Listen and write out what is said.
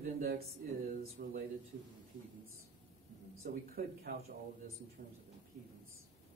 Index is related to the impedance. So we could couch all of this in terms of impedance.